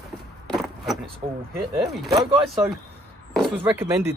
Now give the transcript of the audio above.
Hoping it's all here. There we go, guys. So this was recommended